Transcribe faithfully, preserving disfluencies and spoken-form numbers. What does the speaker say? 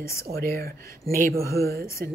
Or their neighborhoods and